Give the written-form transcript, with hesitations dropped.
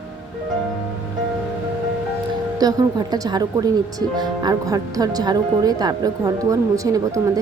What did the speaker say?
তো এখন ঘরটা ঝাড়ু করে নিচ্ছি, আর ঘর ধর ঝাড়ু করে তারপরে ঘর দুয়ার মুছে নেবো। তোমাদের।